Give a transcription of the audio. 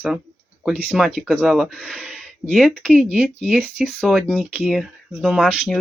Колись маті казала: "Дітки, йдіть їсти содніки з домашньою".